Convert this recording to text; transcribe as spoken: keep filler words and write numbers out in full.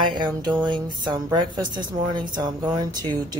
I am doing some breakfast this morning, so I'm going to do